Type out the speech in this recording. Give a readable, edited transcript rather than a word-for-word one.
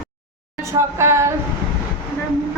সকাল। আমরা।